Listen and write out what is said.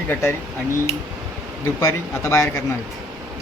गटारी आणि दुपारी आता बाहेर करणार आहेत.